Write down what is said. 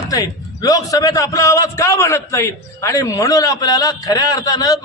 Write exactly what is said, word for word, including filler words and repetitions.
नाहीत? लोकसभेत आपला आवाज का म्हणत नाहीत? आणि म्हणून आपल्याला खऱ्या अर्थानं.